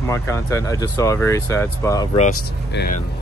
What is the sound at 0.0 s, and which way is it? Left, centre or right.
Speech, centre.